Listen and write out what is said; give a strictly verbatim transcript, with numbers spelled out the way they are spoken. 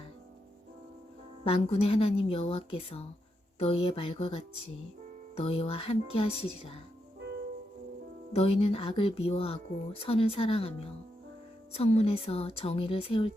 만군의 하나님 여호와께서 너희의 말과 같이 너희와 함께 하시리라. 너희는 악을 미워하고 선을 사랑하며 성문에서 정의를 세울.